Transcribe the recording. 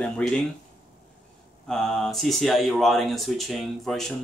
I'm reading CCIE Routing and Switching version.